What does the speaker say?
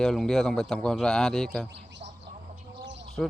เดี๋ยวลุงเดียวต้องไปทำความสะอาดอีกครับ สุด